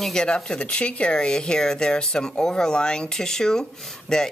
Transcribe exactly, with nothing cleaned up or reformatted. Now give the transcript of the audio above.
You get up to the cheek area here, there's some overlying tissue that